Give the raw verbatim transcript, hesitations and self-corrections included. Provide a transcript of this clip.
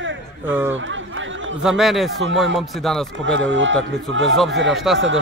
E, za mene su moji momci danas pobedili utakmicu, bez obzira šta se dešava.